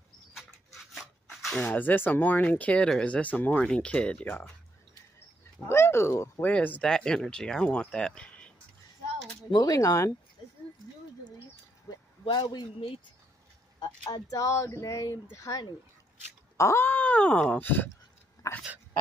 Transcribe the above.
Now, is this a morning kid or is this a morning kid, y'all? Woo! Where is that energy? I want that. So, moving on. This is usually where we meet a dog named Honey. Oh!